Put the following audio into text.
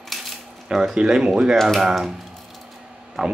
Rồi khi lấy mũi ra là tổng.